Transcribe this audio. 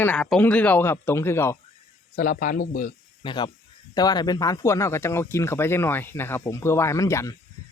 หนาตรงคือเก่าครับ ตรงคือเก่า สำหรับผานบุกเบิกนะครับ แต่ว่าถ้าเป็นผานพวนเราก็จะเอากินเข้าไปจักหน่อยนะครับผมเพื่อว่าให้มันยัน